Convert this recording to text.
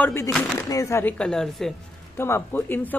और भी देखिए कितने सारे कलर्स है। तो हम आपको इन सब।